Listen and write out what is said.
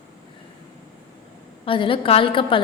அதில் 1/4 கப்.